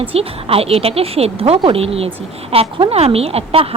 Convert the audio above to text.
আর এটাকে সেদ্ধও করে নিয়েছি। এখন আমি একটা